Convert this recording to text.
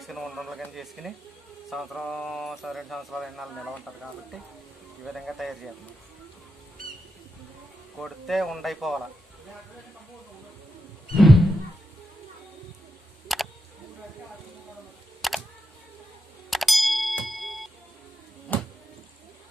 ఉండలు కానీ చేసుకుని సంవత్సరం 2 సంవత్సరాలు ఎన్నాళ్ళు నిలవ ఉంటుంది కాబట్టి ఈ విధంగా తయారు చేస్తున్నాం. కొడితే ఉండైపోవాలి.